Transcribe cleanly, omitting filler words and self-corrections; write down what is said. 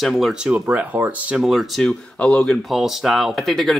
Similar to a Bret Hart, similar to a Logan Paul style. I think they're going to